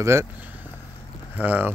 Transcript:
Of it.